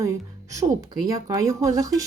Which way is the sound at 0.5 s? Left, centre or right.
Centre.